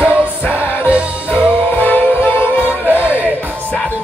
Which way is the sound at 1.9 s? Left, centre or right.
Left.